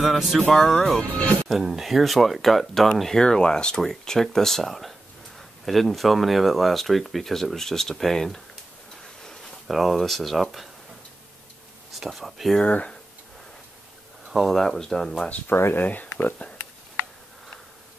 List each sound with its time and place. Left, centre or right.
0.0 s speech: centre
0.5 s speech: centre
1.0 s speech: left
1.5 s speech: centre
11.9 s speech: centre
12.5 s speech: left
14.5 s speech: centre
15.2 s speech: left
15.5 s speech: left
15.8 s speech: left